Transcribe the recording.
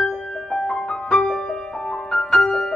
(no speech)